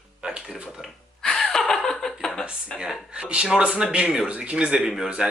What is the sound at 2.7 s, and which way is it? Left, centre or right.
Speech, left.